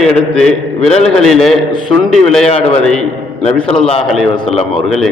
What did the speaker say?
எடுத்து விரல்களிலே சுண்டி விளையாடுவதை நபி ஸல்லல்லாஹு அலைஹி வஸல்லம் அவர்கள்.